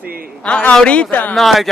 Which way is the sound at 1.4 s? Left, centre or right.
Centre.